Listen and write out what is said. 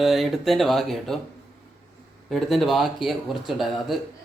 എടുത്തതിന്റെ ബാക്കി കേട്ടോ, എടുത്തതിന്റെ ബാക്കി കുറച്ചുണ്ടായിരുന്നു. അത്.